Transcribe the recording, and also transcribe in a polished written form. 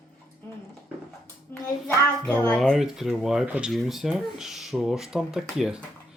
Нельзя открывать. Давай, відкривай, подивимося, що ж там таке.